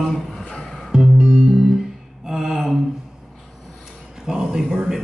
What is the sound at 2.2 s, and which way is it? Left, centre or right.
Mantra, centre.